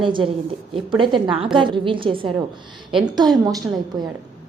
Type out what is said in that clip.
జరిగింది. ఎప్పుడైతే నాగా రివీల్ చేశారో ఎంతో ఎమోషనల్ అయిపోయాడు.